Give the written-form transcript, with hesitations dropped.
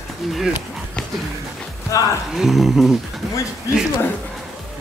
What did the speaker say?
Ah, muito difícil, mano.